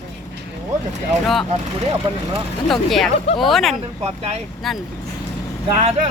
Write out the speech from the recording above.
โอ้ยจะเอา เนาะ เอากูได้เอาไปหนึ่งเนาะ มันต้องแจก โอ้ นั่น ปลอบใจ นั่น ด่าเด้อ